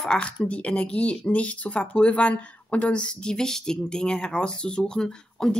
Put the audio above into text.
Achten, die Energie nicht zu verpulvern und uns die wichtigen Dinge herauszusuchen, um